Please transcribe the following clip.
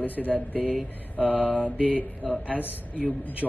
That they as you join.